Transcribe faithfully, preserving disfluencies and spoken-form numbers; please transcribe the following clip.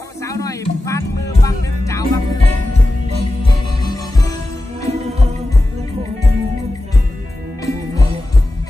สาวหน่อยฟาดมือบังหนึ่งเจ้าบังหนึ่ง